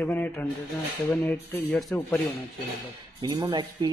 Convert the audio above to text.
7-8 year से ऊपर ही होना चाहिए मतलब। Minimum experience.